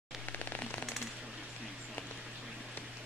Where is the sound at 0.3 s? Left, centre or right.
Left.